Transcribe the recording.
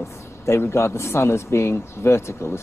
They regard the sun as being vertical.